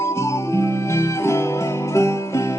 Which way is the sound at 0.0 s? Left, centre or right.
Left.